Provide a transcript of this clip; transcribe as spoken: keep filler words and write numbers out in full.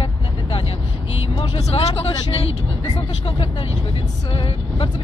Pytania. I może To są też konkretne warto się, liczby. To są też konkretne liczby, więc bardzo